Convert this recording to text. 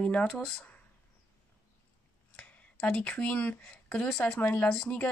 Marginatus. Da die Queen größer als meine Lasis Niger